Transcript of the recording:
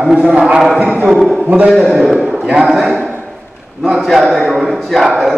हामीसँग आर्थिक त्यो हुँदैन थियो। यहाँ चाहिँ नच्यातेको भने च्यातेर।